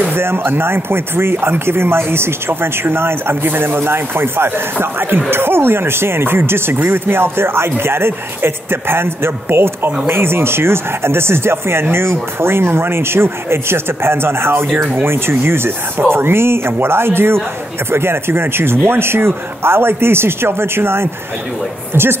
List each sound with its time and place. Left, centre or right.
0.1 s speech: right